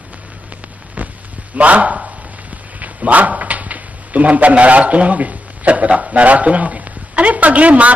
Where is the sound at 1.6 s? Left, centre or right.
Right.